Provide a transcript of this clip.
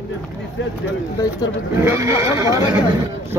الله يتربط.